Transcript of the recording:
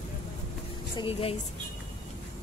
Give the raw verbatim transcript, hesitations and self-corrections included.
Sige guys.